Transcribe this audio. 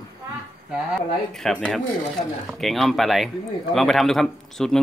ครับนี่ครับ แกงอ่อมปลาไหล ลองไปทำดูครับสูตรเมือง